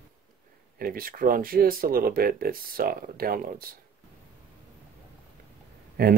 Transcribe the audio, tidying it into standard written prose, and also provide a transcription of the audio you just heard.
And if you scroll down just a little bit, it's downloads. And